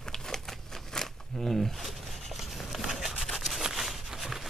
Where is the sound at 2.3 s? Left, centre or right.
Centre.